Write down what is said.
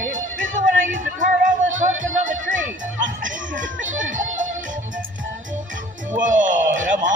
This is the one I used to carve all those pumpkins on the tree. Whoa, come on.